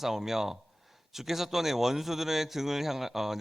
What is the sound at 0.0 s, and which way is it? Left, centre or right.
A man's voice, centre.